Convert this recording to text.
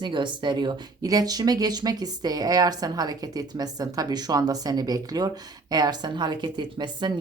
Gösteriyor. İletişime geçmek isteği, eğer sen hareket etmezsen, tabii şu anda seni bekliyor. Eğer sen hareket etmezsen.